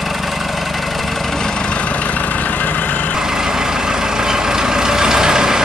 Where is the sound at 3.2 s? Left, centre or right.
Centre.